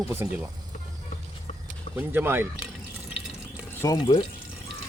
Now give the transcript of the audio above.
உப்பு செஞ்சிடலாம். கொஞ்சமாக ஆயில், சோம்பு.